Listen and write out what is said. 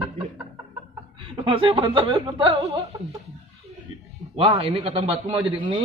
Mas Evan sampai ketawa. Wah, ini ke tempatku mau jadi mie.